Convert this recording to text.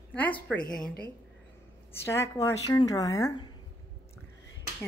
That's pretty handy. Stack washer and dryer.